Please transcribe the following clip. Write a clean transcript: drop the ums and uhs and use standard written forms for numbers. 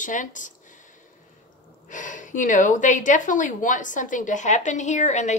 You know, they definitely want something to happen here, and they